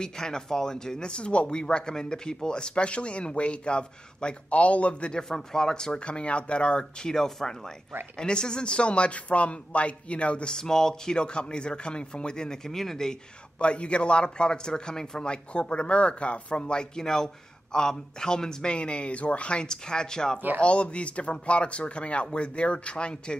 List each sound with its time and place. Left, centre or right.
0.0 s speech: centre; by 5.1 s left
5.1 s speech: centre
6.0 s speech: left
10.5 s speech: centre
11.1 s speech: left
13.6 s speech: left
17.0 s speech: centre; by 19.6 s left
19.6 s speech: centre
20.6 s speech: left